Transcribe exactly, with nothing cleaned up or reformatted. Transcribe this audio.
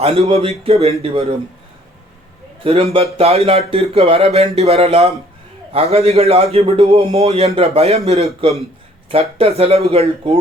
அனுபவிக்க வேண்டி வரும். திரும்ப தாய் நாட்டிற்கு வர வேண்டி வரலாம். அகதிகள் ஆகிவிடுவோமோ என்ற பயம் இருக்கும். சட்ட செலவுகள்.